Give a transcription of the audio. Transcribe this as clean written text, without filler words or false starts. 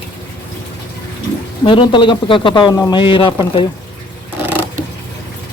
Mayroon talagang pagkakataon na mahihirapan kayo.